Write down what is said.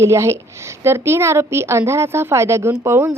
केली आहे. तर 3 आरोपी अंधाराचा फायदा घेऊन पळून.